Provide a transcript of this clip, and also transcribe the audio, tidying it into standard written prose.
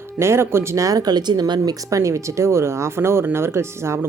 கொஞ்சம் நேரம் கழித்து இந்த மாதிரி மிக்ஸ் பண்ணி வச்சுட்டு ஒரு half an hour 1 hour கழிச்சு சாப்பிடும்.